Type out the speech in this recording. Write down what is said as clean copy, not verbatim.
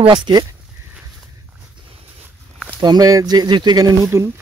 আজকে। তো আমরা যেহেতু এখানে নতুন।